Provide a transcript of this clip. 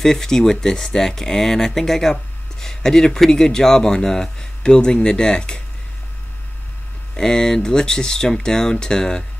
50 with this deck, and I think I did a pretty good job on building the deck. And let's just jump down to